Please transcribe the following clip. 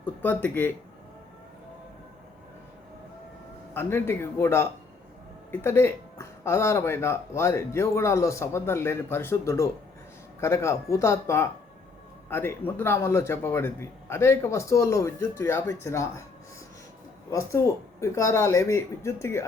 ఉత్పత్తికి అన్నింటికి కూడా ఇతడే ఆధారమైన వారి జీవగుణాల్లో సంబంధం లేని పరిశుద్ధుడు కనుక భూతాత్మ అని ముందు నామంలో చెప్పబడింది. అనేక వస్తువుల్లో విద్యుత్ వ్యాపించిన వస్తువు వికారాలేవి విద్యుత్తుకి.